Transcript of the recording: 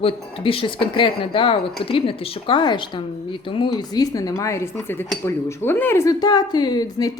От тобі щось конкретне, да, от потрібно, ти шукаєш там, і тому, звісно, немає різниці, де ти полюєш. Головне результати знайти.